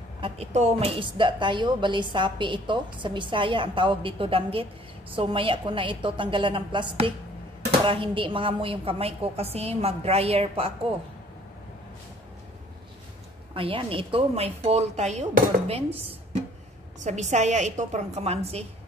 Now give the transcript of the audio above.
At ito, may isda tayo, balisapi ito. Sa Bisaya, ang tawag dito danggit. So, maya ko na ito tanggalan ng plastic para hindi mangamoy yung kamay ko kasi mag-dryer pa ako. Ayan, ito, may fall tayo, broad beans. Sa Bisaya ito, parang kamansi.